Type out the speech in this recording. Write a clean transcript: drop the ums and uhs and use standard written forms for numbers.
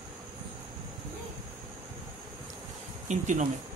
इन तीनों में।